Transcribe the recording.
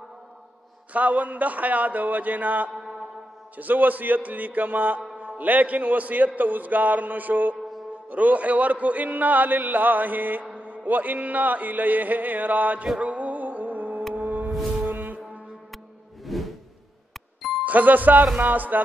خاوند حیا د وجنا چې زه وصیت لیکما، لیکن وصیت ته اوزګار نشو، روح ورکو، انا لله و انا الیه راجعون۔ خزسار ناس۔